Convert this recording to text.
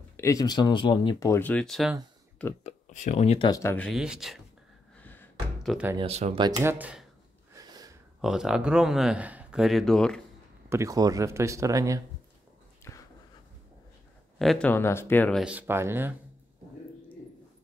Этим санузлом не пользуется. Тут все, унитаз также есть. Тут они освободят. Вот, огромный коридор, прихожая в той стороне. Это у нас первая спальня.